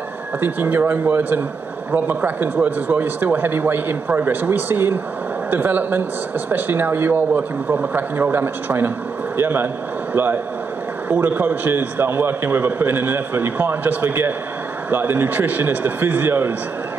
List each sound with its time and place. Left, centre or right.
0.4 s a man's voice: right